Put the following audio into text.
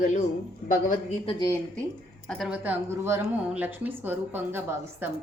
భగవద్గీత జయంతి, ఆ తర్వాత గురువారము లక్ష్మీ స్వరూపంగా భావిస్తాం.